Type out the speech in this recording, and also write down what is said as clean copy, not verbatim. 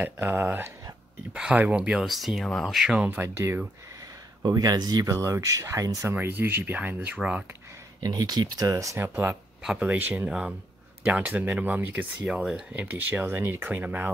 You probably won't be able to see him. I'll show him if I do. But we got a zebra loach hiding somewhere. He's usually behind this rock, and he keeps the snail population down to the minimum. You can see all the empty shells. I need to clean them out.